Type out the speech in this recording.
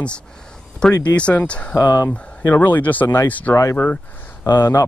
Pretty decent, you know, really just a nice driver. Not